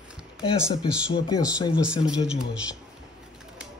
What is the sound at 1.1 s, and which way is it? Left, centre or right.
Speech, centre.